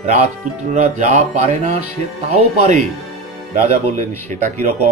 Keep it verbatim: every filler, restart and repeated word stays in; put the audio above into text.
রাজপুত্ররা যা পারে না সে তাও পারে। রাজা বললেন, সেটা কিরকম?